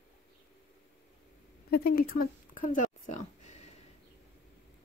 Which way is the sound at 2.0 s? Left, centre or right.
Left.